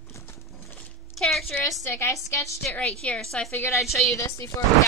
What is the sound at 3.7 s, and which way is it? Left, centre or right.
Speech, left.